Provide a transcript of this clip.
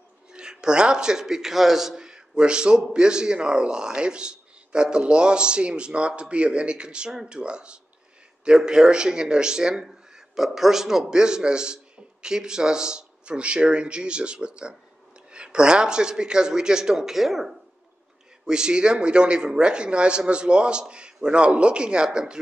Perhaps it's because we're so busy in our lives that the lost seems not to be of any concern to us. They're perishing in their sin, but personal business keeps us from sharing Jesus with them. Perhaps it's because we just don't care. We see them, we don't even recognize them as lost. We're not looking at them through